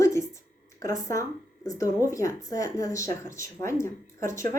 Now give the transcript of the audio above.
Молодість, краса, здоров'я – це не лише харчування. Харчування.